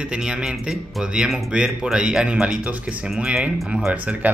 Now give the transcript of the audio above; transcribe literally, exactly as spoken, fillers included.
Detenidamente podríamos ver por ahí animalitos que se mueven. Vamos a ver cerca.